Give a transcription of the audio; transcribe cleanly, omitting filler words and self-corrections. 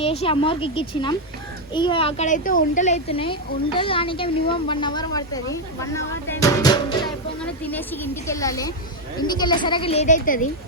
చేసి అమ్మవారికి ఎక్కించినాం. ఇక అక్కడైతే వంటలు అవుతున్నాయి. వంటలు దానికే మినిమం 1 అవర్ పడుతుంది. 1 అవర్ టైం వంటలు అయిపోగానే తినేసి ఇంటికి వెళ్ళాలి. ఇంటికి వెళ్ళేసరికి లేట్ అవుతుంది.